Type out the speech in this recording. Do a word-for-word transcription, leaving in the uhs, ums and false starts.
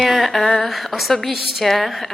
Osobiście.